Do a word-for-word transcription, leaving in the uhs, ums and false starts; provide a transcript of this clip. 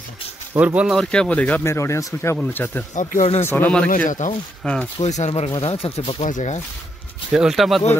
और बोलना, और क्या बोलेगा आप मेरे ऑडियंस को क्या बोलना चाहते हो? आपके ऑडियंस को बोलना चाहता हूँ, हाँ, कोई सोनमर्ग मत आना, सबसे बकवास जगह है। उल्टा मत बोलो।